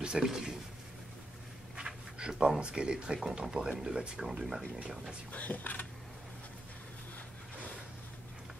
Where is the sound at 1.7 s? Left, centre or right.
Right.